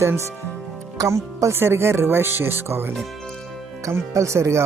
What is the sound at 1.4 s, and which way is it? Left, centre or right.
Speech, right.